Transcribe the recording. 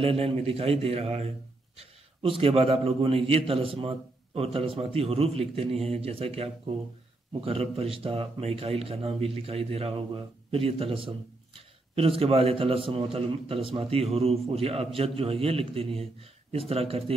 Line में दिखाई दे रहा है। उसके बाद आप लोगों ने ये तलस्मात और तलस्माती हरूफ लिख देनी है, जैसा कि आपको मुकर्रब फरिश्ता मीकाईल का नाम भी दिखाई दे रहा होगा। फिर ये तलस्म, फिर उसके बाद ये तलस्म और तलस्माती हरूफ और ये अबजद जो है ये लिख देनी है। इस तरह करते।